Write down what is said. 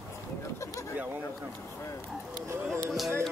We got one more coming.